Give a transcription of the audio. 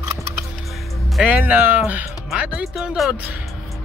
And my day turned out.